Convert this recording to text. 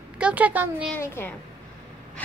Go check on the nanny cam.